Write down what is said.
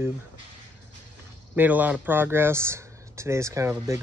Made a lot of progress. Today's kind of a big